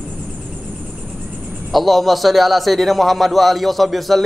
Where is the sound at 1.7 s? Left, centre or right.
Centre.